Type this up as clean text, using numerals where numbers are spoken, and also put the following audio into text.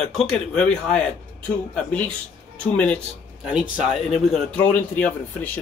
Cook it very high at least 2 minutes on each side, and then we're going to throw it into the oven and finish it.